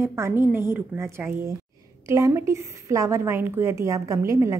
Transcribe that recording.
पानी नहीं रुकना चाहिए। Clematis flower wine को यदि आप गमले में